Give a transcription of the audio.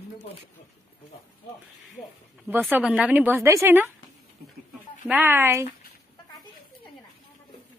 बस भन्दा पनि बस्दै छैन। बाई।